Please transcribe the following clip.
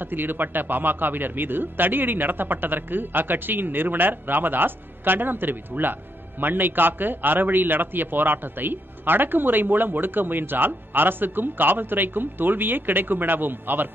ஈடுபட்ட பாமகவினர் மீது தடியடி நடத்தப்பட்டதற்கு அக்கட்சியின் நிறுவனர் ராமதாஸ் கண்டனம் தெரிவித்துள்ளார். மண்ணை காக்க அறவழியில் நடத்திய போராட்டத்தை அடக்குமுறை மூலம் ஒடுக்க முயன்றால் அரசுக்கும் காவல்துறைக்கும் தோல்வியே கிடைக்கும் எனவும் அவர்.